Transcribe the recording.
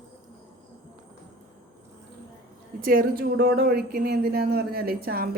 ഈ ചെറു ചൂടോടെ ഒഴിക്കുന്ന എന്തിനാന്ന് പറഞ്ഞാൽ ചാമ്പ.